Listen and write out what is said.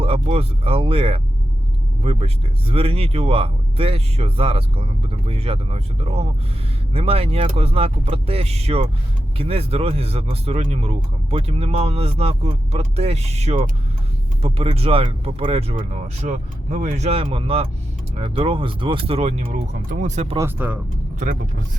Але, вибачте, зверніть увагу, те, що зараз, коли ми будемо виїжджати на цю дорогу, немає ніякого знаку про те, що кінець дороги з одностороннім рухом. Потім немає у нас знаку про те, що попереджувального, що ми виїжджаємо на дорогу з двостороннім рухом. Тому це просто треба про це.